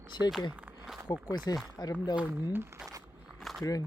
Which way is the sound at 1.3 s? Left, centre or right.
Left.